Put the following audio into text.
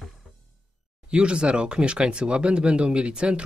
Już za rok mieszkańcy Łabęd będą mieli centrum.